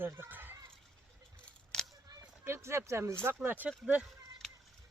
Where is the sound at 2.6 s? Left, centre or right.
Right.